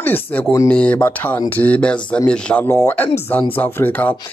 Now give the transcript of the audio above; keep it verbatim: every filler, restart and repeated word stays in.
Ndibulise kuni bathandi bezemidlalo eMzantsi Afrika.